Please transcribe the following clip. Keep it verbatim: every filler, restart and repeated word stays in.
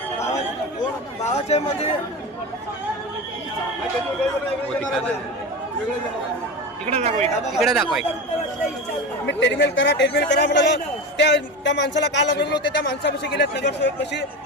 बाळासाहेबमध्ये इकडे दाखवा, इकडे दाखवा. मी टेडमिल करा, टेडमिल करा म्हणालो. त्या त्या माणसाला का लागलेलो होते, त्या माणसापाशी गेल्यात नगरसेवक पशी.